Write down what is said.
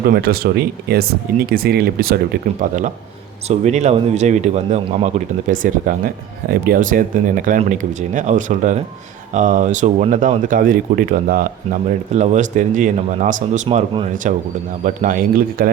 To Metro Story. S, இன்றைக்கி serial episode எப்படி இருக்குன்னு பார்த்தலாம். ஸோ வெண்ணிலா வந்து விஜய் வீட்டுக்கு வந்து அவங்க மாமா கூட்டிகிட்டு வந்து பேசிகிட்டு இருக்காங்க. எப்படியாவது சேர்த்து என்னை கல்யாணம் பண்ணிக்க விஜய்னு. அவர் சொல்கிறாரு, ஸோ ஒன்றை தான் வந்து காவேரி கூட்டிகிட்டு வந்தா, நம்ம ரெண்டு பேர் லவ்வர்ஸ் தெரிஞ்சு நம்ம நான் சந்தோஷமாக இருக்கணும்னு நினச்சி அவள் கூட்டிட்டு வந்தா. பட் நான் எங்களுக்கு கல்யாணம்.